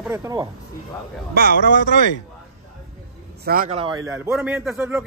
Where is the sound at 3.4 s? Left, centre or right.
Right; by 5.0 s centre.